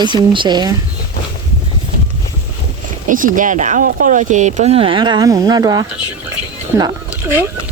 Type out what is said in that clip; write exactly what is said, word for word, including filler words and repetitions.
Xin xe. Cái chị nhà đã có rồi chị bên này ra nó nó đó. Nọ.